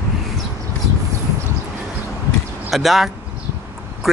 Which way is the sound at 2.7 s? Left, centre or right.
Centre.